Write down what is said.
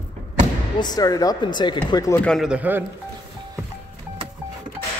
We'll start it up and take a quick look under the hood.